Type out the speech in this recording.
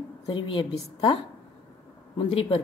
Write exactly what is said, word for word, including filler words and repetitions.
துருவிய பிஸ்தா, முந்திரி பருப்பு.